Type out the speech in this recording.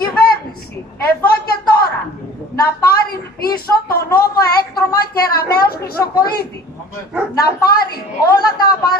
Κυβέρνηση, εδώ και τώρα, να πάρει πίσω το νόμο έκτρωμα Κεραμέως Χρυσοχοΐδη. Να πάρει όλα τα απαραίτητα.